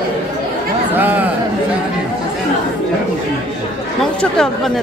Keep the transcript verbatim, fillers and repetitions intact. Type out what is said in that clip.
За. Монголчуудын холбооны.